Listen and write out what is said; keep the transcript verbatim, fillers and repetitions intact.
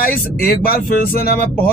Guys एक बार फिर से ना मैं पहुंच।